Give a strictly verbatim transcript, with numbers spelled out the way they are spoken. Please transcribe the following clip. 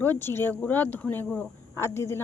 জিরে গুঁড়ো আর ধনে গুঁড়ো, আর দিয়ে দিলাম।